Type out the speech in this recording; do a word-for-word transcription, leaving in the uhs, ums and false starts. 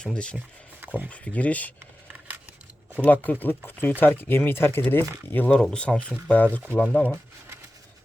İçin konmuş bir giriş. Kulaklık kutuyu terk, gemiyi terk edeli yıllar oldu. Samsung bayağıdır kullandı ama.